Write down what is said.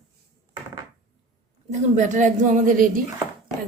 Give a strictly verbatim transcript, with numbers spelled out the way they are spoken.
দেখুন, ব্যাটার একদম আমাদের রেডি।